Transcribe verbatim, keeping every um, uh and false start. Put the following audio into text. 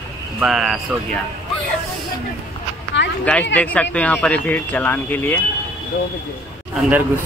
बस हो गया। गाइस देख सकते हो यहाँ पर भीड़ चालान के लिए अंदर घुस।